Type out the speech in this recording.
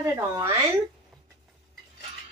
Put it on.